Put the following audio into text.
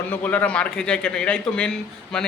অন্য বোলাররা মার খেয়ে যায় কেন? এরাই তো মেন মানে।